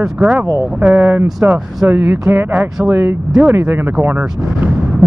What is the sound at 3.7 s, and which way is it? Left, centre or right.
Speech, right.